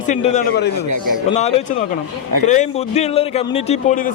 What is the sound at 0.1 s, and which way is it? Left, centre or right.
A man's voice, left.